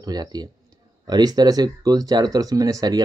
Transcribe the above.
हो जाती है। और इस तरह से कुल चारों तरफ से मैंने सरिया।